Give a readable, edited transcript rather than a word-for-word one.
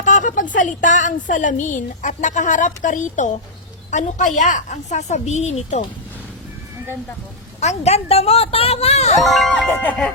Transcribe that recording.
Nakakapagsalita ang salamin at nakaharap ka rito, ano kaya ang sasabihin nito? Ang ganda ko. Ang ganda mo! Tama!